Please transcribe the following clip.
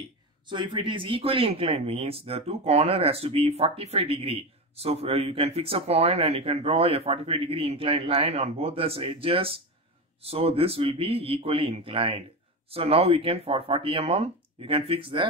So if it is equally inclined means the two corner has to be 45 degree. So you can fix a point and you can draw a 45 degree inclined line on both the edges. So this will be equally inclined. So now we can, for 40 mm, you can fix the